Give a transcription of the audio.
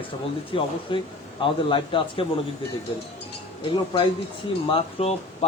বল দিচ্ছি। অবশ্যই আমাদের লাইভটা আজকে মনোযোগ দিয়ে দেখবেন। এগুলোর প্রাইস দিচ্ছি মাত্র।